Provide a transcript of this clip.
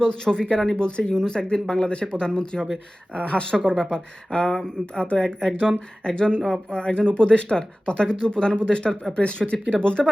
শফিকা রানী বলছে ইউনূস একদিন বাংলাদেশের প্রধানমন্ত্রী হবে। হাস্যকর ব্যাপার। তো একজন একজন একজন উপদেষ্টার, তথাকথিত প্রধান উপদেষ্টার প্রেস সচিব কি এটা বলতে পারে?